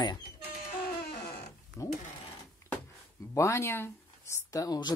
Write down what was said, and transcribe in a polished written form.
Ну, баня уже.